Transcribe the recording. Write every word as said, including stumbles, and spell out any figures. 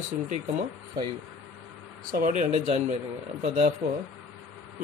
Twenty comma five. So அப்படியே ரெண்டையும் join பண்ணிடுங்க. அப்போ தேர்ஃபோர்.